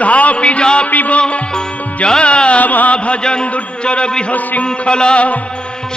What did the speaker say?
ধাপি যাপিব যমা ভজন দুর্জর গৃহ শৃঙ্খলা।